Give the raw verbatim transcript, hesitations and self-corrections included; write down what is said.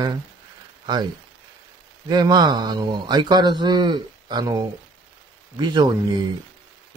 はい。で、まあ、あの、相変わらず、あの、ビジョンに